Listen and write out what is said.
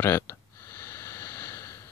It.